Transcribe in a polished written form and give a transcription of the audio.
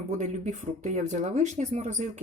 Буде любі фрукти. Я взяла вишні з морозилки.